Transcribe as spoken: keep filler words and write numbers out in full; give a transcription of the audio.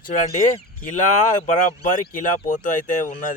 చూడండి, కిలా బరాబరి కిలా పోతూ అయితే ఉన్నది.